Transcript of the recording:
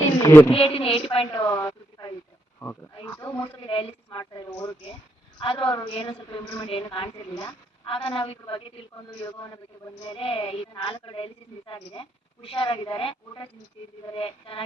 Creatine 80.55 ಇತ್ತು. ಇತ್ತು. ಮೂರು ಸತಿ ಡಯಾಲಿಸಿಸ್ ಮಾಡ್ತಾ ಇದ್ರು ಊರಿಗೆ. ಆದರೂ ಅವ್ರಿಗೆ ಏನೋ ಸ್ವಲ್ಪ ಇಂಪ್ರೂವ್ಮೆಂಟ್ ಏನು ಕಾಣಿಸಿರ್ಲಿಲ್ಲ. ಆಗ ನಾವು ಇದ್ರ ಬಗ್ಗೆ ತಿಳ್ಕೊಂಡು ಯೋಗವನ ಬಗ್ಗೆ ಬಂದಮೇಲೆ ಈಗ ನಾಲ್ಕು ಡಯಾಲಿಸಿಸ್ ಮಿಸ್ ಆಗಿದೆ. ಹುಷಾರಾಗಿದ್ದಾರೆ, ಊಟ ತಿಂತಿದ್ದಾರೆ, ಚೆನ್ನಾಗಿ.